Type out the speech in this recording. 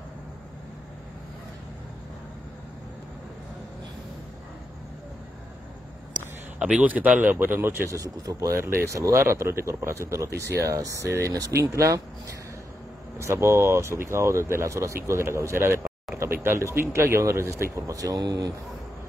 Amigos, ¿qué tal? Buenas noches, es un gusto poderles saludar a través de Corporación de Noticias CDN Escuintla. Estamos ubicados desde la zona 5 de la cabecera departamental de Escuintla, llevándoles esta información.